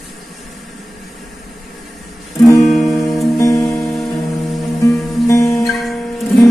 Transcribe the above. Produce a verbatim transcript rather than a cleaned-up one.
(no speech)